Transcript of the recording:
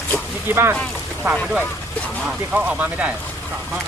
มีกี่บ้านฝากไปด้วย ที่เขาออกมาไม่ได้